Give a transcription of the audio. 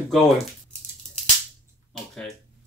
Going. Okay.